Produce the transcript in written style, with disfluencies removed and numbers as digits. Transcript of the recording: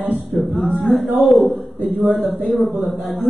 Masterpiece. You know that you are the favorable of God. You